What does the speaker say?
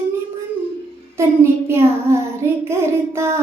मन तन्ने प्यार करता।